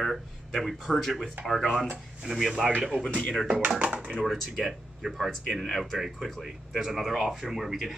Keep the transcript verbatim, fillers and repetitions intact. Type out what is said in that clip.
Then we purge it with argon, and then we allow you to open the inner door in order to get your parts in and out very quickly. There's another option where we can